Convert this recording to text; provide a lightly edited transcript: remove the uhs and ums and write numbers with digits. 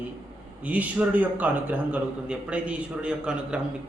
ఈశ్వరుడి యొక్క అనుగ్రహం కలుగుతుంది. ఎప్పుడైతే ఈశ్వరుడి యొక్క అనుగ్రహం మీకు